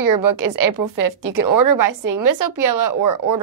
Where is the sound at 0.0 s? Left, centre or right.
Right.